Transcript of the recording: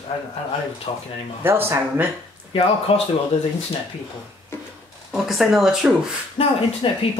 I'm not even talking anymore. They'll side with me. Yeah, of course they will. They're the internet people. Well, because they know the truth. No, internet people.